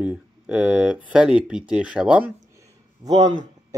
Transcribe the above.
Felépítése van. Van.